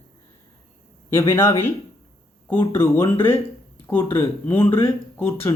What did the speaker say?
இவ்வினாவில் கூற்று 1, கூற்று 3, கூற்று